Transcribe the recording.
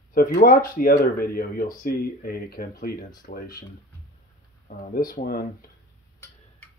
So if you watch the other video, you'll see a complete installation. This one